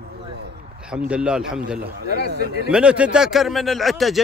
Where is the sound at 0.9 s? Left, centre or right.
Centre.